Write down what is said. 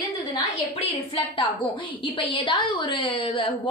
இருந்ததுன்னா எப்படி ரிஃப்ளெக்ட் ஆகும்? இப்போ ஏதாவது ஒரு